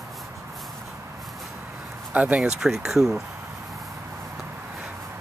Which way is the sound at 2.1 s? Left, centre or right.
Right.